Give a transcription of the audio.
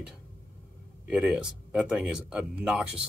It is. That thing is obnoxious.